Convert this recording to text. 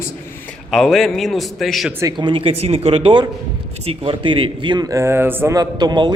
Але мінус те, що цей комунікаційний коридор в цій квартирі, він занадто малий.